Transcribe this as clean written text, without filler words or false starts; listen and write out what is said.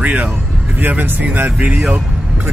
Rio. If you haven't seen that video, click.